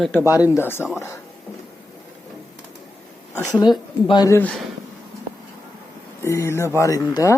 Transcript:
একটা বারান্দা আছে আমার। আসলে বাইরের এই হলো বারান্দা।